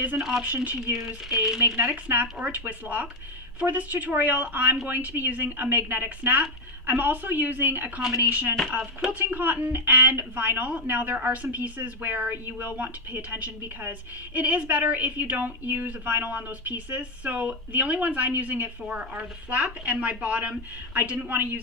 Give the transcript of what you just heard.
Is an option to use a magnetic snap or a twist lock. For this tutorial, I'm going to be using a magnetic snap. I'm also using a combination of quilting cotton and vinyl. Now there are some pieces where you will want to pay attention because it is better if you don't use vinyl on those pieces. So the only ones I'm using it for are the flap and my bottom. I didn't want to use